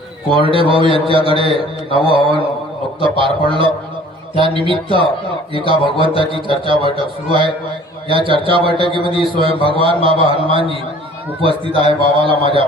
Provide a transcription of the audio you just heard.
कोरडे भाऊ यांच्याकडे नवं हवन नुकतं पार पडलं. त्यानिमित्त एका भगवंताची चर्चा बैठक सुरू आहे. या चर्चा बैठकीमध्ये स्वयं भगवान बाबा हनुमानजी उपस्थित आहे. बाबाला माझ्या.